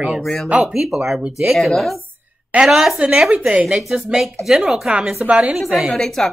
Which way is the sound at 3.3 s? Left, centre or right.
Right.